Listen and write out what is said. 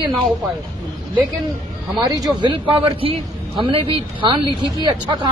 ना हो पाए, लेकिन हमारी जो will power थी, हमने भी ठान ली थी कि अच्छा काम।